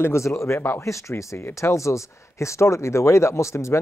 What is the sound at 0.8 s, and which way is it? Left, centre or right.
Speech, left.